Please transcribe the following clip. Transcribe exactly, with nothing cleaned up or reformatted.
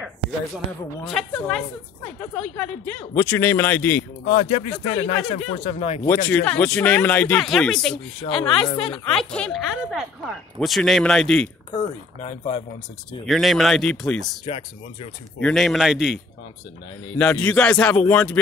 You guys don't have a warrant. Check the so- license plate. That's all you got to do. What's your name and I D? Uh, Deputy Panda nine That's all you gotta do. seven four seven nine. What's your What's your name and I D, please? Everything. And I said I came out of that car. What's your name and I D? Curry nine five one six two. Your name and I D, please. Jackson one zero two four. Your name and I D. Thompson nine eight. Now, do you guys have a warrant to be